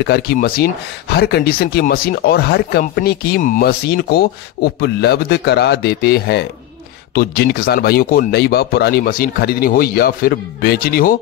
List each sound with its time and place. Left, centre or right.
0.0 s speech: left